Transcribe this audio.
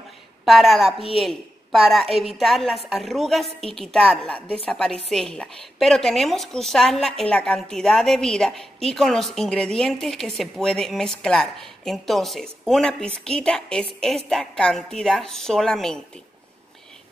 Para la piel, para evitar las arrugas y quitarla, desaparecerla. Pero tenemos que usarla en la cantidad debida y con los ingredientes que se puede mezclar. Entonces, una pizquita es esta cantidad solamente.